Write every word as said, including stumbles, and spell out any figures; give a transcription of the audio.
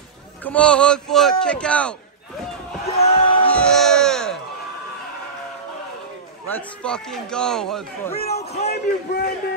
Come on, Hoodfoot, kick out. Yeah. Yeah. Let's fucking go, Hoodfoot. We don't claim you, Brandon.